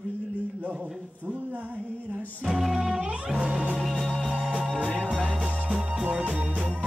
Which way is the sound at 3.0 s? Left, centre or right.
Right.